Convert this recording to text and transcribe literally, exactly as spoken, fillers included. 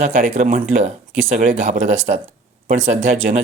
कार्यक्रम म्हटलं की सगळे घाबरत असतात, पण सध्या जन.